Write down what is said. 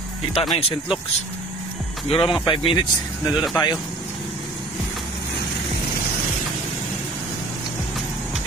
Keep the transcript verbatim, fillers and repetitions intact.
Kita na yung Saint Luke's. Siguro mga five minutes, nandun na tayo.